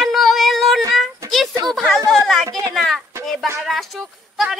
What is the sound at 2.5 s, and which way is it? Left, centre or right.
Speech, right.